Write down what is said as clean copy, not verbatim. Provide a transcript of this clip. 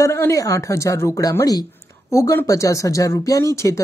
અને 8,000 રોકડા મળી 49,000 રૂપિયાની છેતર.